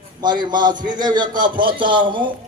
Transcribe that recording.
మరి మా శ్రీదేవి యొక్క ప్రోత్సాహము.